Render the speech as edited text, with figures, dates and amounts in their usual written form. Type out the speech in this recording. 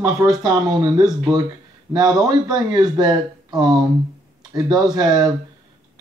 My first time owning this book. Now, the only thing is that it does have